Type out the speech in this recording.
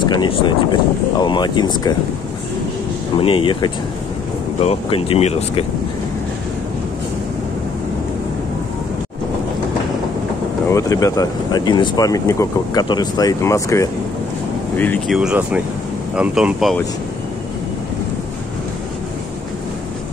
Конечная теперь Алма-Атинская. Мне ехать до Кантемировской. Вот, ребята, один из памятников, который стоит в Москве. Великий и ужасный Антон Палыч.